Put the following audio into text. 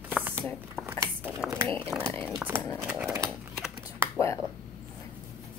6, 7, 8, 9, 10, 11, 12.